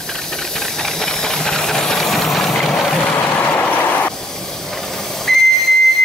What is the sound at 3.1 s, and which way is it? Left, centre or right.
Vehicle, left.